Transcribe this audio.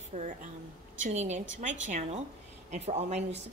For tuning in to my channel and for all my new subscribers.